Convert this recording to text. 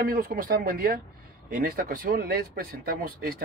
Amigos, ¿cómo están? Buen día. En esta ocasión les presentamos este